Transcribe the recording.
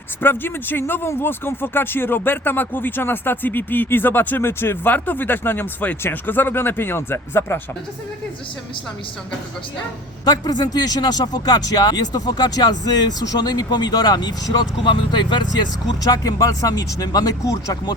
Sprawdzimy dzisiaj nową włoską focaccię Roberta Makłowicza na stacji BP i zobaczymy, czy warto wydać na nią swoje ciężko zarobione pieniądze. Zapraszam. Czasem tak jest, że się myślami ściąga kogoś, nie? Tak prezentuje się nasza focaccia. Jest to focaccia z suszonymi pomidorami. W środku mamy tutaj wersję z kurczakiem balsamicznym. Mamy kurczak.